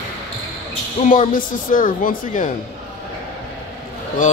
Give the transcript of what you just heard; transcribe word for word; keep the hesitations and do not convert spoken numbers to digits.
Umar missed the serve once again. Well,